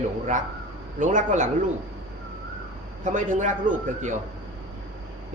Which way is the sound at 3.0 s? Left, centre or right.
Right.